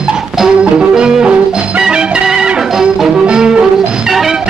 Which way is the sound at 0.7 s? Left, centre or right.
Centre.